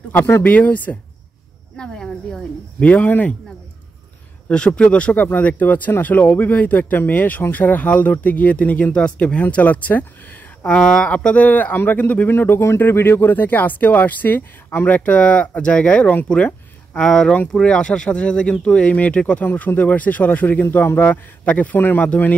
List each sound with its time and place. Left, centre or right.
0.4 s speech: left
1.8 s speech: centre
2.8 s speech: left
4.5 s speech: centre
10.8 s speech: centre
16.9 s speech: centre; by 22.4 s left